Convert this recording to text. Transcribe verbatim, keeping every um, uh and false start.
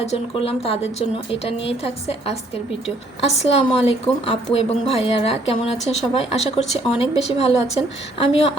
আয়োজন করলাম তাদের জন্য, এটা নিয়েই থাকছে আজকের ভিডিও। আসসালামু আলাইকুম আপু এবং ভাইয়ারা, কেমন আছেন সবাই? আশা করছি অনেক বেশি ভালো আছেন। আমিও।